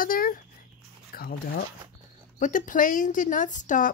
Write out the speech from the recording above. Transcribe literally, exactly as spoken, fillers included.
He called out. But the plane did not stop.